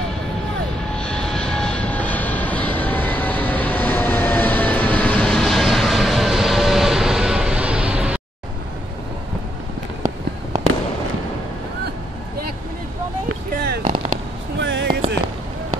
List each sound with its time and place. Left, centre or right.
0.9 s vehicle: centre
14.6 s music: right